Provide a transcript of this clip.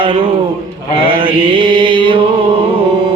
હરિયું.